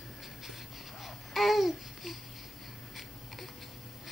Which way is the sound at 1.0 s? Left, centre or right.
Centre.